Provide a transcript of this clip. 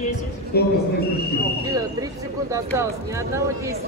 Стоп, остановись. 30 секунд осталось, ни одного действия.